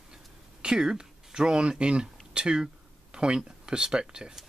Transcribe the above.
Cube drawn in 2-point perspective.